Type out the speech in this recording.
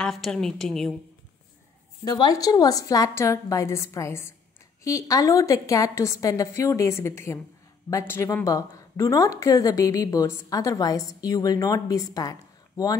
After meeting you. The vulture was flattered by this prize. He allowed the cat to spend a few days with him. But remember, do not kill the baby birds, otherwise you will not be spared, warned.